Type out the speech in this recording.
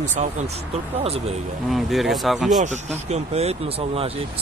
Salqin tushib turibdi hozir bu yerga. Bu yerga salqin tushib turibdi. Quyosh tushgan payt, misol, mana shu.